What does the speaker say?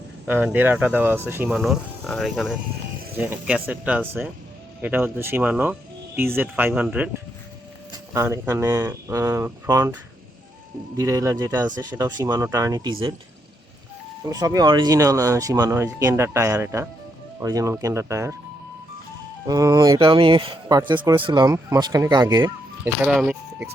ডেরাটা দেওয়া আছে শিমানোর। আর এখানে যে ক্যাসেটটা আছে এটা হচ্ছে শিমানো TZ 500। আর এখানে ফ্রন্ট ডিরেলার যেটা আছে সেটাও শিমানো টার্নি TZ। সবই অরিজিনাল শিমানো। কেন্ডার টায়ার, এটা অরিজিনাল কেন্ডার টায়ার। এটা আমি পারচেস করেছিলাম মাসখানেক আগে। এছাড়া আমি।